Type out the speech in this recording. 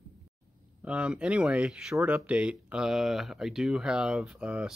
Anyway, short update. I do have